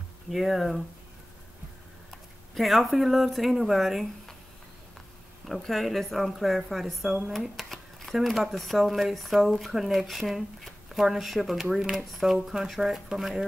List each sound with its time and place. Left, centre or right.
0.3 s speech: centre
2.0 s speech: centre
5.5 s speech: centre